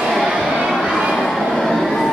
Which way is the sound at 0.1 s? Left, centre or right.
Centre.